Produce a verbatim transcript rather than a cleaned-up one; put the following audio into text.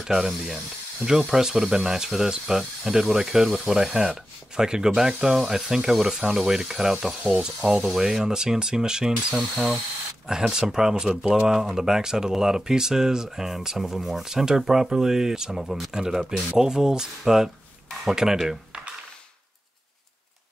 Out in the end. A drill press would have been nice for this, but I did what I could with what I had. If I could go back though, I think I would have found a way to cut out the holes all the way on the C N C machine somehow. I had some problems with blowout on the backside of a lot of pieces, and some of them weren't centered properly, some of them ended up being ovals, but what can I do?